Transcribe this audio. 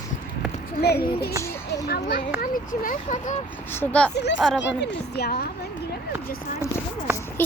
Mendili eline. Allah'tan içime kadar. Şurada arabanın. Girdiniz ya. Ben giremiyorum, cesaret edemiyorum.